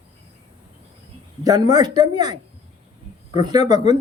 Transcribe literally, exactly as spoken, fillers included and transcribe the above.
जन्माष्टमी आहे. कृष्ण भगवंत.